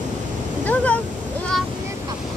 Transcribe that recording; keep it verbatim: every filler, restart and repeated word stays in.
Dobra,